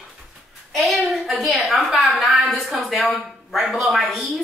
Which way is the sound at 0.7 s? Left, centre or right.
Centre.